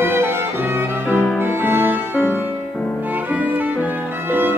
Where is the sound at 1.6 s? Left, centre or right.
Right.